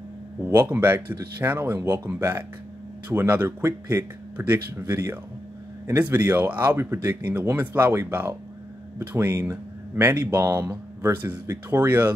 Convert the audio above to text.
Welcome back to the channel and welcome back to another quick pick prediction video. In this video, I'll be predicting the women's flyweight bout between Mandy Baum versus Victoria